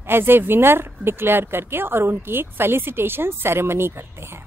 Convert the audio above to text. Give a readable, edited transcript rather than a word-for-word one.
As a winner declare करके और उनकी एक फेलिसिटेशन सेरेमनी करते हैं।